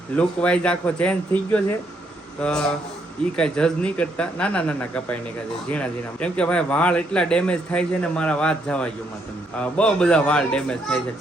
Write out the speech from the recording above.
Look wise આખો change થઈ ગયો છે, તો એ કાંઈ જજ નહીં કરતા. નાના નાના કપાઈ નાખ્યા છે, ઝીણા ઝીણા, કેમ કે ભાઈ વાળ એટલા ડેમેજ થાય છે ને, મારા વાત જવા ગયો માં તમે. બહુ બધા વાળ ડેમેજ થાય છે.